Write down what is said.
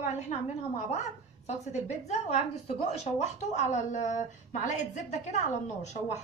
طبعا اللي إحنا عاملينها مع بعض صلصه البيتزا، وعندي السجق شوحته على معلقه زبدة كده على النار شوحته.